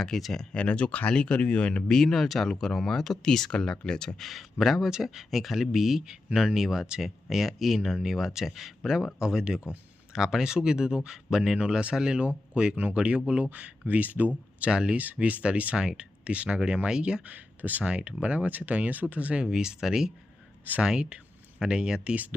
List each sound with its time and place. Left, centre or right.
0.0 s speech: centre
0.5 s speech: left
1.9 s speech: centre
4.3 s speech: centre; by 14.3 s right
14.6 s speech: centre
14.9 s speech: right
17.2 s speech: right
17.8 s speech: right
19.5 s speech: centre
22.1 s speech: right